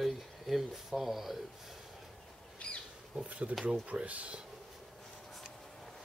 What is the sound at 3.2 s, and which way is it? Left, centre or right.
Speech, right.